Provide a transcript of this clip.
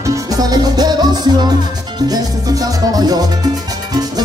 Sale con devoción, ese es el santo mayor.